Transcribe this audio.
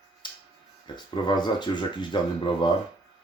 Jak sprowadzacie już jakiś dany browar,